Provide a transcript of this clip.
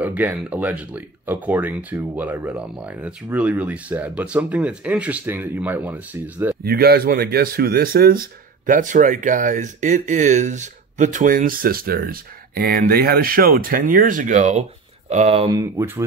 Again, allegedly, according to what I read online. And it's really, really sad. But something that's interesting that you might want to see is this. You guys want to guess who this is? That's right, guys. It is the Twin Sisters. And they had a show 10 years ago, which was